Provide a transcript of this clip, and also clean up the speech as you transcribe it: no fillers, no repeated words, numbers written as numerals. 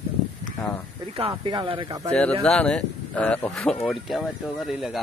ഒരു കാപ്പി കളറൊക്കെ. ചെറുതാണ്, ഓടിക്കാൻ പറ്റുമോന്നറിയില്ല.